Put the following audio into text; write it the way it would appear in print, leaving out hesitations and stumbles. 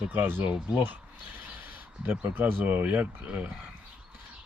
Показував блог, де показував, як.